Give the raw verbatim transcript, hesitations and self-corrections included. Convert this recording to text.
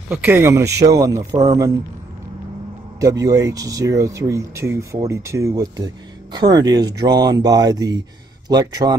Okay, I'm going to show on the Furman W H zero three two four two what the current is drawn by the electronic.